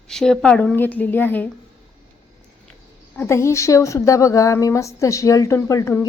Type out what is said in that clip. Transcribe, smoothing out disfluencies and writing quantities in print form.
शेव पाडून घेतलेली आहे. आता ही शेवसुद्धा बघा आम्ही मस्त अशी अलटून पलटून.